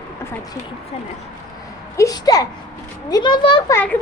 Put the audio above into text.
Asel çekilsene. İşte Dinozor Parkı'nın.